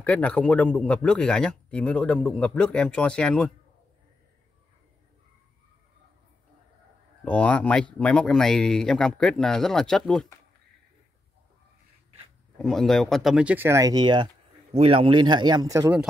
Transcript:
Kết là không có đâm đụng ngập nước gì cả nhá. Tìm cái lỗi đâm đụng ngập nước em cho xe luôn. Đó, máy móc em này em cam kết là rất là chất luôn. Mọi người quan tâm đến chiếc xe này thì vui lòng liên hệ em theo số điện thoại.